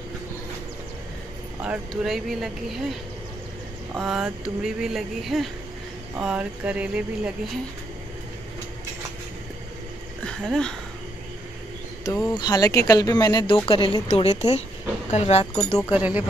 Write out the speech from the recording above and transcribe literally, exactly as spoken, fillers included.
और तुरई भी लगी है और तुमड़ी भी लगी है और करेले भी लगे हैं, है ना। तो हालांकि कल भी मैंने दो करेले तोड़े थे, कल रात को दो करेले।